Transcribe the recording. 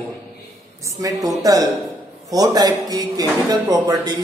इसमें total 4 type की chemical property.